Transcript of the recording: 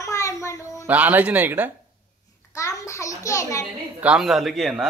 आहे म्हणून. पण आणायची नाही इकडे. काम हलके येणार. काम झालं की येणार.